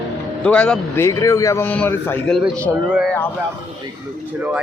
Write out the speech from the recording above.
तो गाइस आप देख रहे हो कि अब हम हमारे साइकिल पे चल रहे हैं। यहाँ पे आप देख लो, चलो।